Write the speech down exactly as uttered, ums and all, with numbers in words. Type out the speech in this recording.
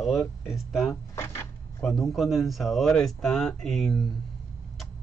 Está, cuando un condensador está en.